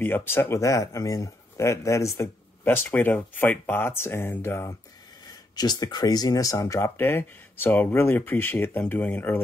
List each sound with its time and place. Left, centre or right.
0.0 s speech: left
2.6 s speech: left
5.2 s speech: left
6.8 s speech: left